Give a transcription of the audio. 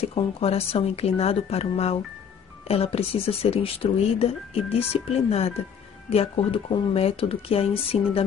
Com o coração inclinado para o mal, ela precisa ser instruída e disciplinada de acordo com um método que a ensine da